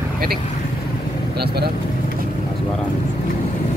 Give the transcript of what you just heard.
Matic. Transparan. Transparan.